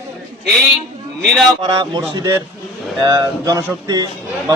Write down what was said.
এই পাড়া মসজিদের জনশক্তি বা।